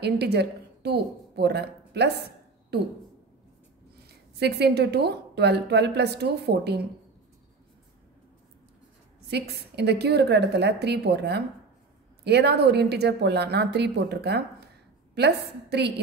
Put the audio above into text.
Integer 2 போடுறேன், plus 2. 6 into 2 12, 12 plus 2 14. 6 இந்த q இருக்கிற இடத்துல 3 போடுறேன். ஏதாவது ஒரு இன்டிஜர் போடலாம், நான் 3 போட்டிருக்கேன். ப்ளஸ் 3.